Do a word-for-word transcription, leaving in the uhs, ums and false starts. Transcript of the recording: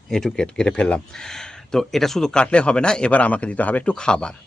একটু কেটে কেটে ফেললাম। তো এটা শুধু কাটলে হবে না, এবার আমাকে দিতে হবে একটু খাবার।